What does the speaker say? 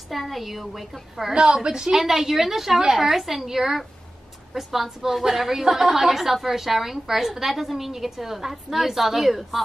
That you wake up first. No, but she and that you're in the shower first and you're responsible, whatever you want to call yourself, for showering first. But that doesn't mean you get to use all the hot